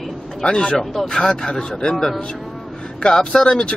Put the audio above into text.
아니죠. 다 랜덤? 다 다르죠. 랜덤이죠. 그러니까 앞 사람이 지금.